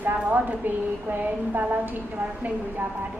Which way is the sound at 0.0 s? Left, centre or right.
Right.